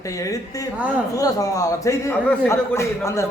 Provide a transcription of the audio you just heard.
எழுத்து சூரசம்ஹாரம் செய்து அந்த.